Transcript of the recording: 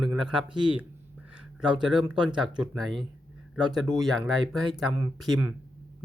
หนึ่งนะครับพี่ เราจะเริ่มต้นจากจุดไหน เราจะดูอย่างไรเพื่อให้จำพิมพ์